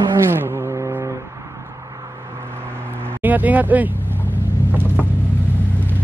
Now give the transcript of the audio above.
Ingat, ingat, uy.